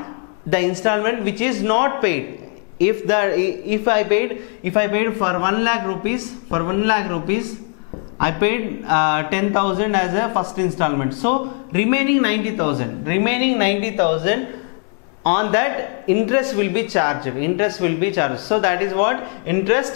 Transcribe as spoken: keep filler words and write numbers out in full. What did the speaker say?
The installment which is not paid. If the if I paid if I paid for one lakh rupees, for one lakh rupees I paid uh, ten thousand as a first installment. So remaining ninety thousand, remaining ninety thousand on that interest will be charged, interest will be charged. So that is what interest.